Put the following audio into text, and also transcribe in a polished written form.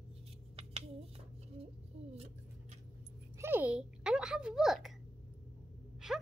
Hey, I don't have a book. How